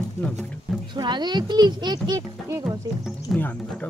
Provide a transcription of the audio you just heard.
ना बेटा। सुना दो एक प्लीज, एक, एक, एक बस एक। नहीं आन बेटा।